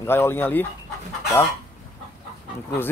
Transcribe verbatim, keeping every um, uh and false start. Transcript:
Gaiolinha ali, tá? Inclusive.